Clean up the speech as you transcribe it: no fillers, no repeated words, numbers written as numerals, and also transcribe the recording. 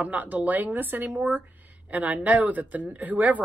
I'm not delaying this anymore. And I know that whoever